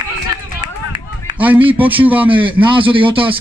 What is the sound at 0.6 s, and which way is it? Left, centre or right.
Run, centre.